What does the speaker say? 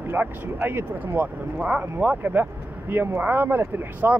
بالعكس يؤيد فكرة المواكبة. المواكبة هي معاملة الحصان.